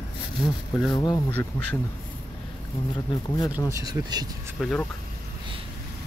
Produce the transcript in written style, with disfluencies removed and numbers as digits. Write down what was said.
Ну, полировал мужик машину. Вон родной аккумулятор надо сейчас вытащить, спойлерок.